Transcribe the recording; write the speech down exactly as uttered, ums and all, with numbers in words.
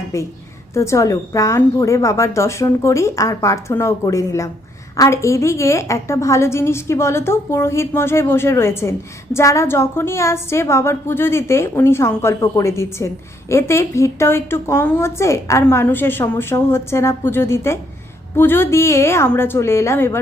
লাগবেই। তো চলো প্রাণ ভরে বাবার দর্শন করি আর প্রার্থনাও করে নিলাম। আর এদিকে একটা ভালো জিনিস কি বলতো, পুরোহিত মশাই বসে রয়েছেন, যারা যখনই আসছে বাবার পুজো দিতে উনি সংকল্প করে দিচ্ছেন। এতে ভিড়টাও একটু কম হচ্ছে আর মানুষের সমস্যাও হচ্ছে না পুজো দিতে। পুজো দিয়ে আমরা চলে এলাম এবার।